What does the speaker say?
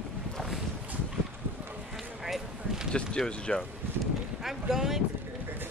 Alright. Just, it was a joke. I'm going to.